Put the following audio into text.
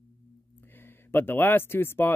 But the last two spots